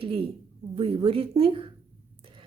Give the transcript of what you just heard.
Петлі виворітних.